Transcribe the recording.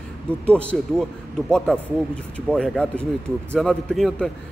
Do torcedor do Botafogo de Futebol e Regatas no YouTube. 19h30.